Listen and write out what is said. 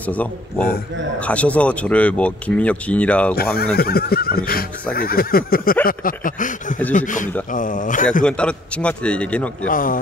있어서 뭐 가셔서 저를 뭐 김민혁 지인이라고 하면은 좀 싸게 좀 해주실 겁니다. 제가 그건 따로 친구한테 얘기해 놓을게요.